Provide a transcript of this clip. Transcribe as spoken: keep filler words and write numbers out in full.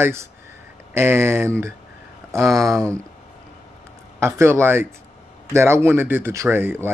And um, I feel like that I wouldn't have did the trade. Like.